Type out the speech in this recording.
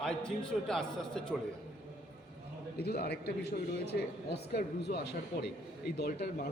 I think so এটা আস্তে আস্তে চলে যাবে। কিন্তু আরেকটা বিষয় রয়েছে, অস্কার ব্রুজো আসার পরে এই দলটার।